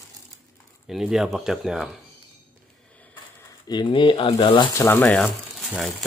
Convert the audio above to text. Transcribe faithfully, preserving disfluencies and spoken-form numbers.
Ini dia paketnya. Ini adalah celana ya. Nah, kita